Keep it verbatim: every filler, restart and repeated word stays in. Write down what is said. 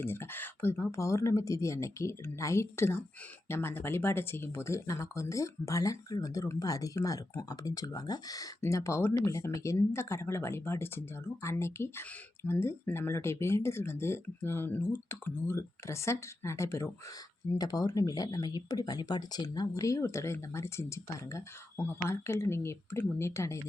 செஞ்சுருக்கேன். பொதுவாக பௌர்ணமி திதி அன்னைக்கு நைட்டு தான் நம்ம அந்த வழிபாடை செய்யும்போது நமக்கு வந்து பலன்கள் வந்து ரொம்ப அதிகமாக இருக்கும் அப்படின்னு சொல்லுவாங்க. இந்த பௌர்ணமியில் நம்ம எந்த கடவுளை வழிபாடு செஞ்சாலும் அன்னைக்கு வந்து நம்மளுடைய வேண்டுதல் வந்து நூற்றுக்கு நூறு பர்சன்ட் நடைபெறும். இந்த பௌர்ணமியில் நம்ம எப்படி வழிபாடு செய்யணும்னா ஒரே ஒரு தடவை இந்த மாதிரி செஞ்சு பாருங்கள். உங்கள் வாழ்க்கையில் நீங்கள் எப்படி முன்னேற்றம் அடையுது.